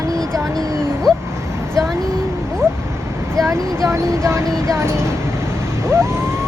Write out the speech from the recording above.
Johnny, whoop, Johnny, whoop, Johnny, Johnny, Johnny, Johnny. Whoop.